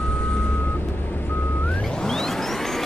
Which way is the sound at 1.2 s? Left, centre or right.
Left.